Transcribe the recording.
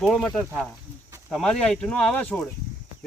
ગોળ મટર થા, તમારી હાઈટનો આવા છોડ.